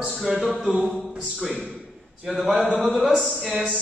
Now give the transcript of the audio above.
Square root of 2 squared. So the value of the modulus is